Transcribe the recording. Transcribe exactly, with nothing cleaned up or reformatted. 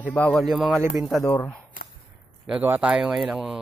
Kasi bawal yung mga libintador. Gagawa tayo ngayon ng